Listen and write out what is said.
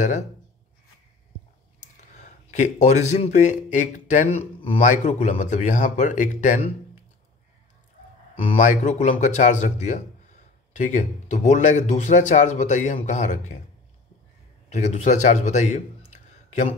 जा रहा है कि ओरिजिन पे एक 10 माइक्रोकूलम, मतलब यहाँ पर एक 10 माइक्रोकूलम का चार्ज रख दिया, ठीक है। तो बोल रहा है कि दूसरा चार्ज बताइए हम कहाँ रखें, ठीक है, दूसरा चार्ज बताइए कि हम